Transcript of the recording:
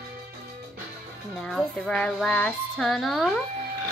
Now through our last tunnel.